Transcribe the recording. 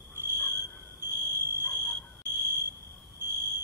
(no speech)